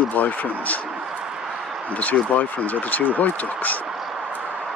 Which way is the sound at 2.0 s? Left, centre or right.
Left.